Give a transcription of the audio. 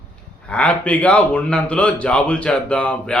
హ్యాపీగా ఉన్నంతలో జాబులు చేద్దాం.